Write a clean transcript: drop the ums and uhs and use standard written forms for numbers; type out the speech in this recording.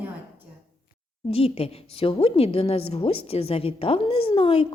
Заняття. Діти, сьогодні до нас в гості завітав Незнайко.